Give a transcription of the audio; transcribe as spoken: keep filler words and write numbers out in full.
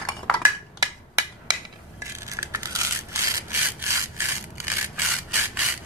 (no speech)